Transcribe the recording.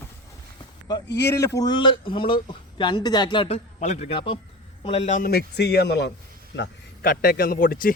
അപ്പോൾ ഈ ഏരിയയിൽ ഫുള്ള് നമ്മൾ 2 ചാക്കിലായിട്ട് വളമിട്ടിരിക്കണം. അപ്പം നമ്മളെല്ലാം ഒന്ന് മിക്സ് ചെയ്യുക എന്നുള്ളതാണ്. കട്ടയൊക്കെ ഒന്ന് പൊടിച്ച്.